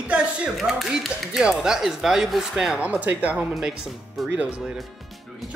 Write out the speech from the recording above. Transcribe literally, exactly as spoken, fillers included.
Eat that shit, bro. Eat that. Yo, that is valuable Spam. I'm gonna take that home and make some burritos later.